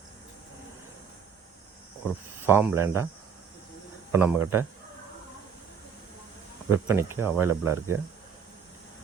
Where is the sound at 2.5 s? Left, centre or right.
Centre.